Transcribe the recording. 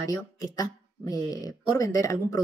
Que estás por vender algún producto.